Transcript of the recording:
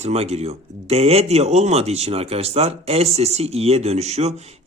Giriyor. D'ye diye olmadığı için arkadaşlar E sesi i'ye dönüşüyor.